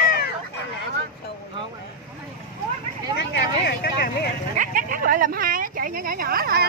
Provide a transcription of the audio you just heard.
Cắt lại làm hai á chị, nhỏ nhỏ nhỏ thôi.